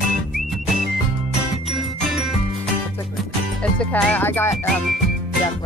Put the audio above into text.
It's okay. I got, yeah.